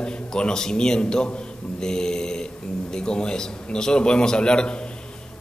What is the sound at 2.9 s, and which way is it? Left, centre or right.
A man's voice, centre.